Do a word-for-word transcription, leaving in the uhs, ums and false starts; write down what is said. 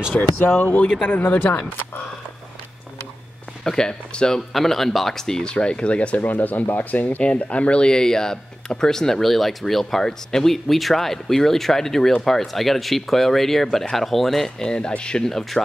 So we'll get that at another time. Okay, so I'm gonna unbox these, right? Because I guess everyone does unboxings. And I'm really a, uh, a person that really likes real parts. And we, we tried. We really tried to do real parts. I got a cheap coil radiator, but it had a hole in it, and I shouldn't have tried.